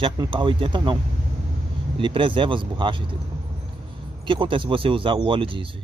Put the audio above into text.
Já com K80 não. Ele preserva as borrachas, entendeu? O que acontece se você usar o óleo diesel?